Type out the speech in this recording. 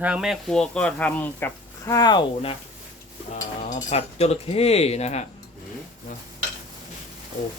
ทางแม่ครัวก็ทำกับข้าวนะ ผัดจระเข้นะฮะ นะ โอ้